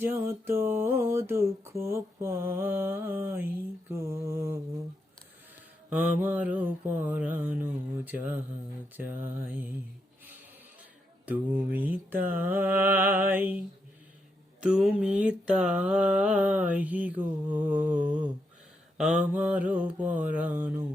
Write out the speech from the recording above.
যত দুঃখ পাই গো, আমারও পরানো যাহা চাই। তুমি তাই, তুমি তাই গো, আমারও পরানো।